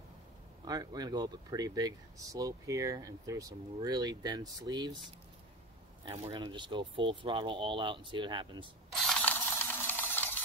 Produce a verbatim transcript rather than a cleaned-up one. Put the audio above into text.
All right, we're gonna go up a pretty big slope here and through some really dense leaves. And we're gonna just go full throttle all out and see what happens.